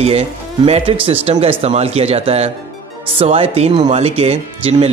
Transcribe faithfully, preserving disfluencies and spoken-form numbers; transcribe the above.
लिए matric system का इस्तेमाल किया जाता है, सवाए तीन ममालिक के जिनमें।